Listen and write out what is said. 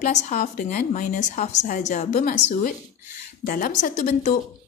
Plus half dengan minus half sahaja. Bermaksud dalam satu bentuk,